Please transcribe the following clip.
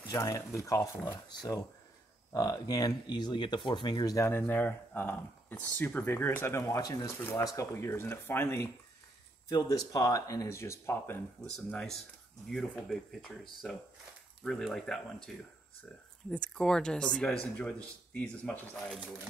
Giant Leucophylla. So again, easily get the four fingers down in there. It's super vigorous. I've been watching this for the last couple of years, and it finally filled this pot and is just popping with some nice, beautiful big pictures. So really like that one too. So it's gorgeous. Hope you guys enjoy these as much as I enjoy them.